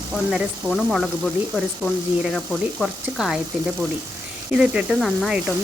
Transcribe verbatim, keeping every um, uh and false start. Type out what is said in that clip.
ഒന്നര സ്പൂണ് മുളക് പൊടി, ഒരു സ്പൂൺ ജീരകപ്പൊടി, കുറച്ച് കായത്തിന്റെ പൊടി. ഇതിട്ടിട്ട് നന്നായിട്ടൊന്ന്.